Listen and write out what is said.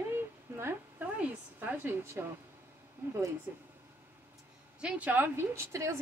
Né? Então é isso, tá, gente? Ó, um blazer. Gente, ó, R$ 23.